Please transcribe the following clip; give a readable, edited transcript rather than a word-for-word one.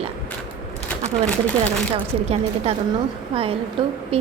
അപ്പോൾ വെറുതെ ഇരിക്കല, അതൊന്ന് ചവച്ചിരിക്കാൻ ചെയ്തിട്ട് അതൊന്ന് വായിലിട്ടു.